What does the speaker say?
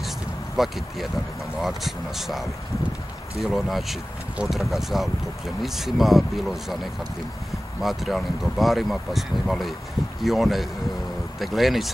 Svaki tjedan imamo akciju na Savi. Bilo, znači, potraga za utopljenicima, bilo za nekakvim materijalnim dobarima, pa smo imali i one teglenice.